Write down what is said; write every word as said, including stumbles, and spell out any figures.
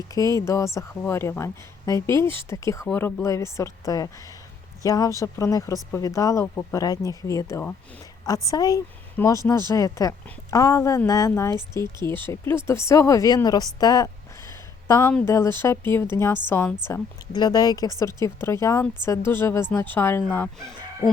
Стійкий до захворювань. Найбільш такі хворобливі сорти. Я вже про них розповідала у попередніх відео. А цей можна жити, але не найстійкіший. Плюс до всього він росте там, де лише півдня сонце. Для деяких сортів троянд це дуже визначальна.